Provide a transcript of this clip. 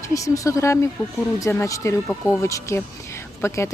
800 грамів, кукурудзяна 4 упаковочки в пакетиках.